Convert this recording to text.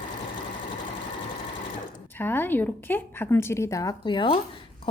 자, 이렇게 박음질이 나왔고요.